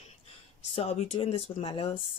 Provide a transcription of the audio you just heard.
So I'll be doing this with my little